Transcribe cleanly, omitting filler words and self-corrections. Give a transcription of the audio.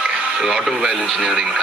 Automobile engineering.